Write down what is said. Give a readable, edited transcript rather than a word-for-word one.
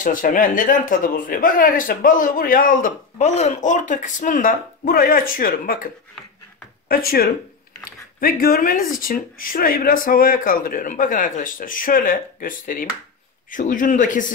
Çalışacağım. Yani neden tadı bozuluyor? Bakın arkadaşlar, balığı buraya aldım. Balığın orta kısmından burayı açıyorum. Bakın. Açıyorum. Ve görmeniz için şurayı biraz havaya kaldırıyorum. Bakın arkadaşlar, şöyle göstereyim. Şu ucunu da keseceğim.